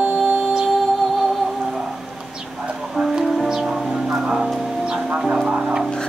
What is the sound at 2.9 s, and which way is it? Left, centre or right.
Music, centre.